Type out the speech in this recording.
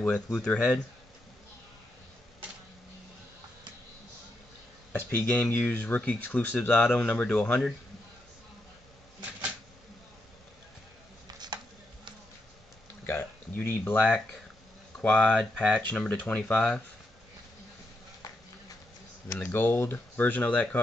With Luther Head. SP Game Used Rookie Exclusives Auto number to 100. Got UD Black Quad Patch number to 25. Then the gold version of that card.